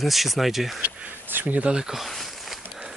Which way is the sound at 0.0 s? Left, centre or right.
Centre.